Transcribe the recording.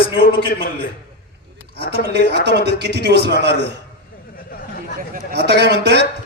निवडणुकीत म्हणले, आता म्हणले, आता म्हणतात किती दिवस राहणार आहे? आता काय म्हणतायत?